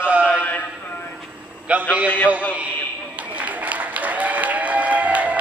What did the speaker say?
Side, Gumby and Pokey.